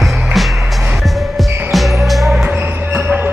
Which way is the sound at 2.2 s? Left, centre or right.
Centre.